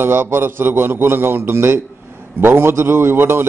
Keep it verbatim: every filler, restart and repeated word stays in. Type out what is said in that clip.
వ్యాపారస్తులకు అనుకూలంగా ఉంటుంది. బహుమతులు ఇవ్వడం.